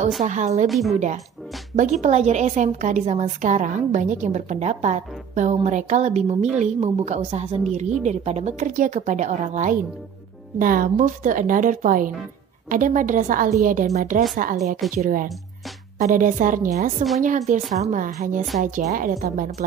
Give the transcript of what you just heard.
Usaha lebih mudah. Bagi pelajar SMK di zaman sekarang, banyak yang berpendapat bahwa mereka lebih memilih membuka usaha sendiri daripada bekerja kepada orang lain. Nah, move to another point. Ada Madrasah Aliyah dan Madrasah Aliyah Kejuruan. Pada dasarnya, semuanya hampir sama, hanya saja ada tambahan.